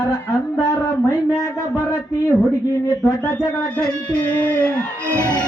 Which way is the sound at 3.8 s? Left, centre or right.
Centre.